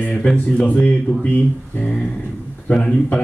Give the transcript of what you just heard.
Pencil 2D, 2P, para